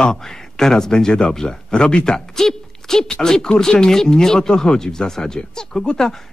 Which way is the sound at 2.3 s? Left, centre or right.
Centre.